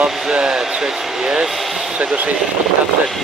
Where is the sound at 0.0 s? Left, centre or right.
Right.